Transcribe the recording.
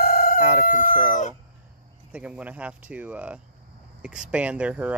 Out of control. I think I'm going to have to expand their horizon.